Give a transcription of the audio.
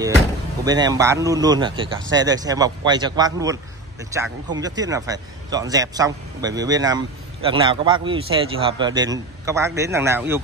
Của bên em bán luôn luôn là kể cả xe đây, xe mộc quay cho các bác luôn. Tình trạng cũng không nhất thiết là phải dọn dẹp xong, bởi vì bên em đằng nào các bác ví dụ xe trường hợp đền các bác đến đằng nào yêu.